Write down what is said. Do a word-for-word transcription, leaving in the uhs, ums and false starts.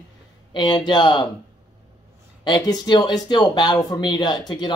And um, heck, it's still it's still a battle for me to, to get on.